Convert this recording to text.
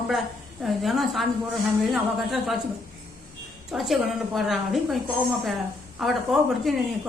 பொம்பளை தினம் சாமி போடுற சாமி அவள் கட்டுற துளசியை கொண்டு வந்து போடுறாங்க அப்படின்னு கொஞ்சம் கோபமாக அவட்ட கோவப்படுத்தி நீ.